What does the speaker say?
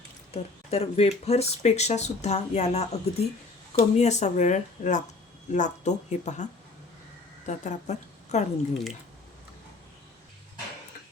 तर वेफर्सपेक्षा सुद्धा याला अगदी कमी असा वेळ लागतो. हे पहा, तर आपण काढून घेऊया.